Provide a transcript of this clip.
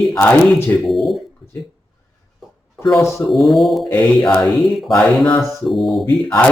I 제곱, 그지? 플러스 5ai 마이너스 5b.